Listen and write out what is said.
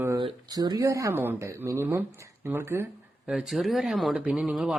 ചെറിയൊരു amount, minimum നിങ്ങൾക്ക് ചെറിയൊരു എമൗണ്ട്, പിന്നെ നിങ്ങൾ.